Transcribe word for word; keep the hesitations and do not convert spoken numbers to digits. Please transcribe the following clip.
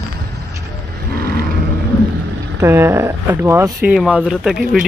ते एडवांस ही माजरत है कि वीडियो।